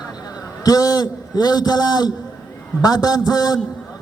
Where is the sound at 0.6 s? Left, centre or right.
Left.